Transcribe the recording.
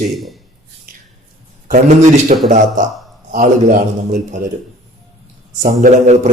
ചെയ്യുന്നു. കണ്ണുനീരിഷ്ടപ്പെടാത്ത ആളുകളാണ് നമ്മളിൽ പലരും. സങ്കടങ്ങൾ.